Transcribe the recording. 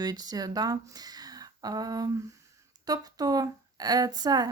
Да? Тобто це.